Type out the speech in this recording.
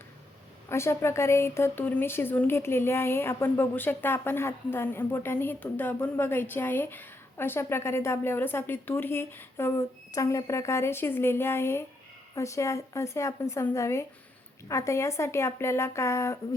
अशा प्रकारे इथं तूर मी शिजवून घेतलेली आहे. आपण बघू शकता, आपण हाताने बोटाने ही तूर दाबून बघायची आहे. अशा प्रकारे दाबल्यावरच आपली तूर ही चांगल्या प्रकारे शिजलेली आहे असे आपण समजावे. आता यासाठी आपल्याला का